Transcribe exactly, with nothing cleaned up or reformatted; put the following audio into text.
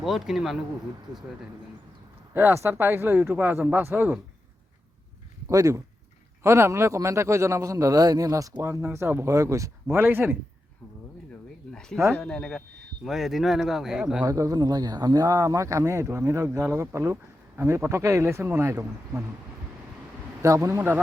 বহুতখিনি মানুহক সোধ পোছ কৰে সেইটো কাৰণে। এই ৰাস্তাত পাই গৈছিলোঁ ইউটিউবাৰ এজন, বাছ হৈ গ'ল, কৈ দিব। হয় নাই? আপোনালোকে কমেণ্ট এটা কৰি জনাবচোন। দাদা এনেই লাজ কৰা নিচিনা হৈছে আৰু ভয় কৰিছে। ভয় লাগিছে নেকি? মানে এনেকুৱা মই এদিনো এনেকুৱা হেৰি কৰা ভয় কৰিব নালাগে। আমি আৰু আমাৰ কামেই এইটো। আমি ধৰক যাৰ লগত পালোঁ, আমি পটককৈ ৰিলেশ্যন বনাই দিওঁ মানে মানুহ। এতিয়া আপুনি মোৰ দাদা।